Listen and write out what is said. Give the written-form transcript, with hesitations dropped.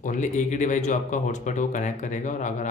Only एक ही device जो आपका हॉटस्पॉट है वो कनेक्ट करेगा। और अगर